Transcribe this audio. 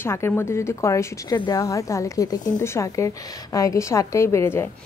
শাকের মধ্যে যদি কড়াইশুঁটিটা দেওয়া হয় তাহলে খেতে কিন্তু শাকের স্বাদটাই বেড়ে যায়।